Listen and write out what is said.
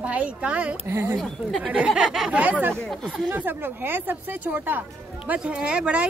भाई कहाँ है? सुनो सब लोग, है सबसे छोटा, बस है बड़ा।